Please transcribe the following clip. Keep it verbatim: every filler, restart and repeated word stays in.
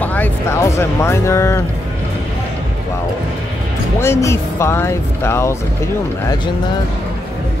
five thousand minor. Wow. twenty-five thousand. Can you imagine that?